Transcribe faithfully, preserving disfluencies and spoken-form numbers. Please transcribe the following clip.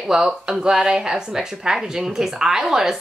Well, I'm glad I have some extra packaging in case I want to.